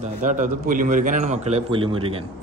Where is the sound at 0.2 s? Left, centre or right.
Right.